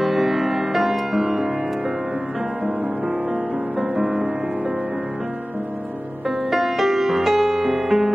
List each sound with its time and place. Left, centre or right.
0.0 s music: centre
3.7 s music: right
6.5 s music: centre